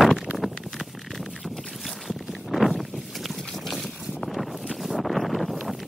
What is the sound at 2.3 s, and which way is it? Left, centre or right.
Boat, centre.